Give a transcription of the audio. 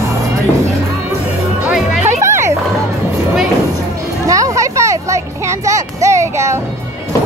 All right, you ready? High five! Wait. No, high five. Like, hands up. There you go.